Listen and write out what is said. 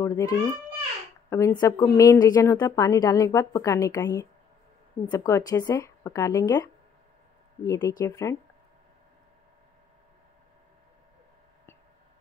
तोड़ दे रही हूँ। अब इन सबको मेन रीज़न होता है पानी डालने के बाद पकाने का ही। इन सबको अच्छे से पका लेंगे। ये देखिए फ्रेंड।